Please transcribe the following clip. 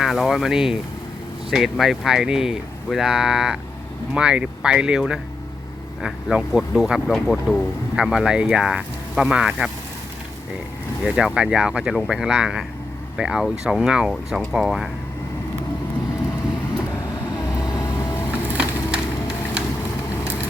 500 มานี่ เศษไม้ไผ่นี่ เวลาไหม้นี่ไปเร็วนะ อ่ะลองกดดูครับลองกดดูทำอะไรอย่าประมาทครับ นี่เดี๋ยวเจ้ากันยาวเขาจะลงไปข้างล่างฮะไปเอาอีกสองเง่าอีกสองกอฮะ